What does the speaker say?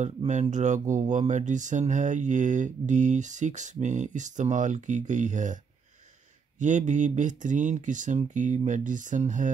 मैंड्रागोवा medicine है। ये D6 में इस्तेमाल की गई है। ये भी बेहतरीन किस्म की मेडिसिन है।